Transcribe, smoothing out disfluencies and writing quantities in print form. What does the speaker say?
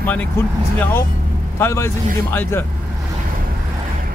Meine Kunden sind ja auch teilweise in dem Alter.